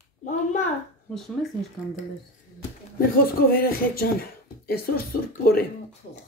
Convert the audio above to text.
Մամա։ Հուշում ես ինչ կան դլեր։ Մի խոսքով երեխեք ջան, այսօր սուրբ օր է։